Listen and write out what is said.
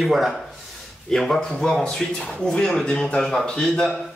Et voilà. Et on va pouvoir ensuite ouvrir le démontage rapide.